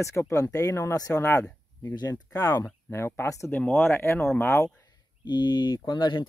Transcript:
Que eu plantei e não nasceu nada. Digo, gente, calma, né? O pasto demora, é normal. E quando a gente